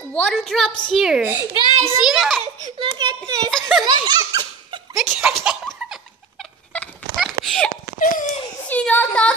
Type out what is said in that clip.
Water drops here. Guys, you see that? Look at this. She knocked off.